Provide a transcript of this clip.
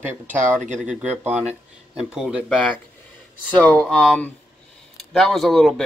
Paper towel to get a good grip on it and pulled it back. So that was a little bit.